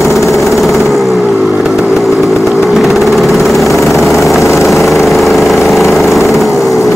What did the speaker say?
(no speech)